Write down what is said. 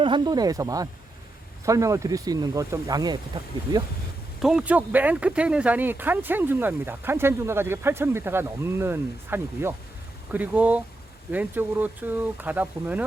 한도 내에서만 설명을 드릴 수 있는 것 좀 양해 부탁드리고요. 동쪽 맨 끝에 있는 산이 칸첸중가입니다. 칸첸중가가 지금 8,000m가 넘는 산이고요. 그리고 왼쪽으로 쭉 가다 보면은